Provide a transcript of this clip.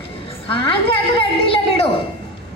ಹಾಗಾದ್ರೆ ಅಡ್ಡಿಲ್ಲ ಬಿಡು.